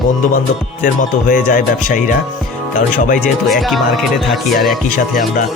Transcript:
বন্ধু বান্ধবদের মতো হয়ে যায় ব্যবসায়ীরা, কারণ সবাই যেহেতু একই মার্কেটে থাকি আর একই সাথে আমরা।